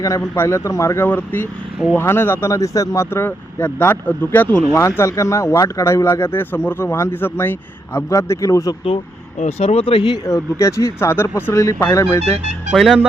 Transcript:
ठिकाणी आपण पाहिलं तर मार्गावरती वाहनं जाताना दिसत आहेत, मात्र या दाट धुक्यातून वाहन चालकांना वाट काढावी लागत आहे. समोरचं वाहन दिसत नाही, अपघात देखील होऊ शकतो. सर्वत्र ही धुक्याची चादर पसरलेली पाहायला मिळते. पहिल्यांदा.